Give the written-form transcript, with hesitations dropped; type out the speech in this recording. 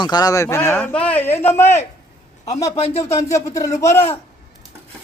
ఖరాబ్ అయిపోయినా? అమ్మాయి ఏందమ్మాయి? అమ్మ పని చెప్తా అని చెప్తున్నారు, నువ్వు పోరా.